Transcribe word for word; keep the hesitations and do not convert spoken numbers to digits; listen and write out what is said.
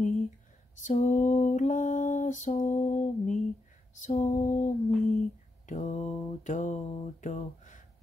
Mi, sol, la, sol, mi, sol, mi, do, do, do.